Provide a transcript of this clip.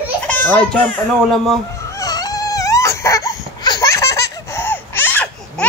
Ay, Champ, ano ulam mo?